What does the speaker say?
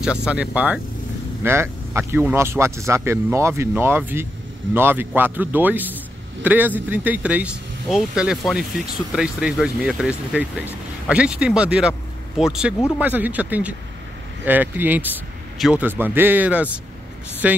A Sanepar, né? Aqui o nosso WhatsApp é 99942-1333 ou telefone fixo 3326-1333. A gente tem bandeira Porto Seguro, mas a gente atende clientes de outras bandeiras, sem